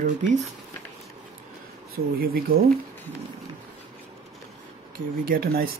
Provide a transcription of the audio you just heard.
Rupees. So here we go. Okay, we get a nice